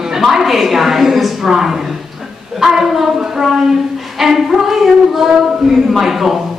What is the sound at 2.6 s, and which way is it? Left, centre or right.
A woman's voice, centre.